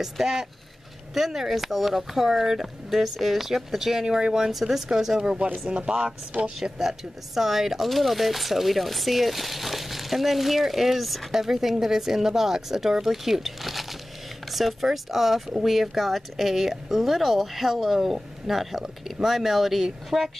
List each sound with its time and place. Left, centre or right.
0.0 s speech: centre
6.6 s speech: centre